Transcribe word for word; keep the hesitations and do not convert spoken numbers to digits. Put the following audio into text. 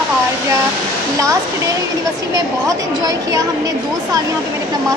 और last day है university में, बहुत इन्जॉय किया हमने। दो साल यहाँ पे मैंने अपना।